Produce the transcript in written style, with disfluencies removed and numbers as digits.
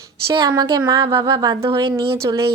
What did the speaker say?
সে আমাকে মা বাবা বাধ্য হয়ে নিয়ে চলে।